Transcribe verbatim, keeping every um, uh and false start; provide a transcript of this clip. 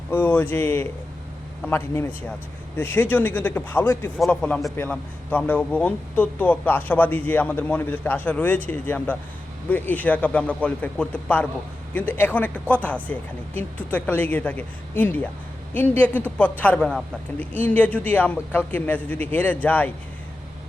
ও যে মাঠে নেমেছে আজ, সেই জন্যই কিন্তু একটা ভালো একটি ফলাফল আমরা পেলাম। তো আমরা অন্তত একটা আশাবাদী যে আমাদের মনের ভিতরে একটা আশা রয়েছে যে আমরা এশিয়া কাপে আমরা কোয়ালিফাই করতে পারবো। কিন্তু এখন একটা কথা আছে এখানে, কিন্তু তো একটা লেগে থাকে, ইন্ডিয়া ইন্ডিয়া কিন্তু পথ ছাড়বে না আপনার। কিন্তু ইন্ডিয়া যদি কালকে ম্যাচে যদি হেরে যায়।